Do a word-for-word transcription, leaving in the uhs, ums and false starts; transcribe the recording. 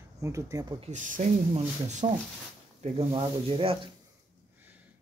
Muito tempo aqui sem manutenção, pegando água direto.